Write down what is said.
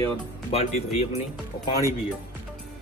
और बाल्टी तो ही अपनी, और पानी भी है।